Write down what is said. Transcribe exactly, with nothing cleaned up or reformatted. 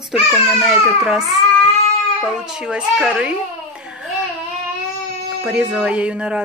Столько у меня на этот раз получилось коры. Порезала я ее на